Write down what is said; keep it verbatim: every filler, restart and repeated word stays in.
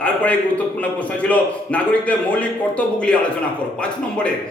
তারপরে গুরুত্বপূর্ণ প্রশ্ন ছিল, নাগরিকদের মৌলিক কর্তব্যগুলি আলোচনা করো, পাঁচ নম্বরে।